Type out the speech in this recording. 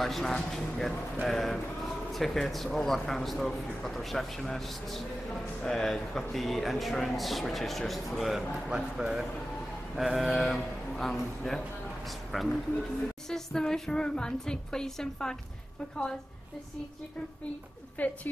Snacks, you can get tickets, all that kind of stuff. You've got the receptionists, you've got the entrance, which is just to the left there, and yeah, it's friendly. This is the most romantic place, in fact, because the seats you can fit two.